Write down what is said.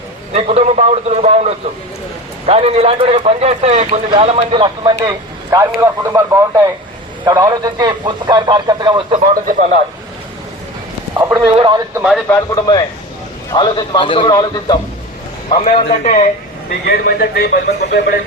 నీ కుటుంబం బాగుంటుంది, నువ్వు బాగుండొచ్చు. కానీ నీలాంటి వాడికి పనిచేస్తే కొన్ని వేల మంది, లక్షల మంది కార్మికుల కుటుంబాలు బాగుంటాయి. కాబట్టి ఆలోచించి పూర్తికాయ కార్యకర్తగా వస్తే బాగుంటుంది చెప్పి అన్నారు. అప్పుడు మేము కూడా ఆలోచిస్తాం, మాది పేద కుటుంబమే, ఆలోచించి మా అమ్మతో కూడా ఆలోచిస్తాం. మా అమ్మ ఏమందంటే, నీకు ఏది మంచి అంటే 10 మంది ఉపయోగపడే.